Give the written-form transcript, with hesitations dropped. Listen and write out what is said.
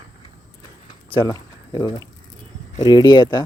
चला, हे बघा, रेडी आहे आता.